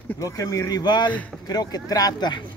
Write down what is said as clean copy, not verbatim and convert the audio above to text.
Lo que mi rival creo que trata.